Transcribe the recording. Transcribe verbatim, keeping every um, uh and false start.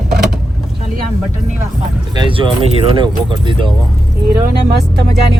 ખાલી આમ બટન નહીં વાગવાનું. ગાઈસ, જો અમે હીરોને ઊભો કરી દીધો હવે. હીરોને મસ્ત મજાની.